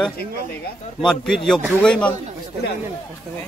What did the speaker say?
Marpit yop dugai mang.